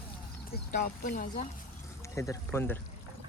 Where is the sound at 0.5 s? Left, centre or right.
Left.